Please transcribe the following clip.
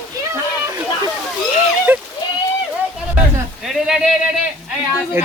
Ready ready ready.